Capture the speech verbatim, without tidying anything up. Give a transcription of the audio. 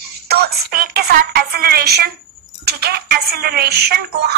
तो स्पीड के साथ एक्सेलरेशन, ठीक है, एक्सेलरेशन को।